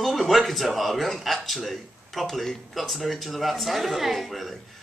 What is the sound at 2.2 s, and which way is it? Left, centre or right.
Speech, centre.